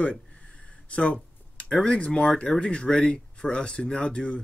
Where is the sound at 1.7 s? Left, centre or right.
Centre.